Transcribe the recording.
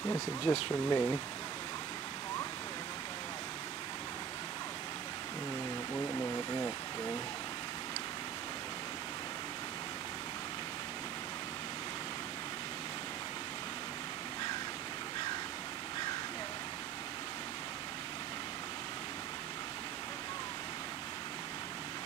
This is just for me. Where am I at, though?